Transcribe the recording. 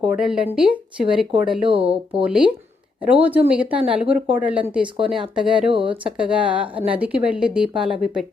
కోడళ్ళండి. చివరి కోడలు పోలి. రోజు మిగతా నలుగురు కోడళ్ళని తీసుకొని అత్తగారు చక్కగా నదికి వెళ్ళి దీపాలు అవి పెట్టి.